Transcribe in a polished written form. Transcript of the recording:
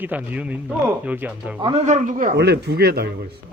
단 이유는 있나? 또 여기 안 달고. 아는 사람 누구야? 원래 두 개 달고 있어.